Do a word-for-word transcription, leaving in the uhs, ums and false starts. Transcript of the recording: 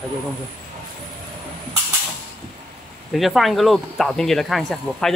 这个动作。等下放一个肉打平给他看一下，我拍的。